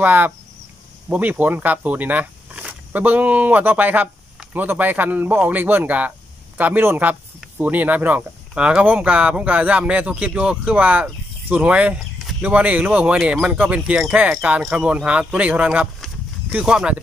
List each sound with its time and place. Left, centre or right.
0.0 s speech: right
8.5 s speech: centre